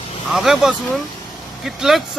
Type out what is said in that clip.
हांवें पासून कितलेच.